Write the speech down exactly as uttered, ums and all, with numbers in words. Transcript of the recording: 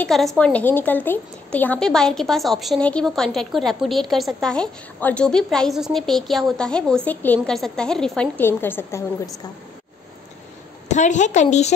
Correspond नहीं निकलते तो यहाँ पे बायर के पास ऑप्शन है कि वो कॉन्ट्रैक्ट को रेपुडिएट कर सकता है और जो भी प्राइस उसने पे किया होता है वो उसे क्लेम कर सकता है, रिफंड क्लेम कर सकता है उन गुड्स का। थर्ड है कंडीशन।